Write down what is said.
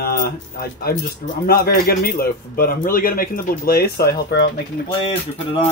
I'm not very good at meatloaf, but I'm really good at making the glaze, so I help her out making the glaze. We put it on.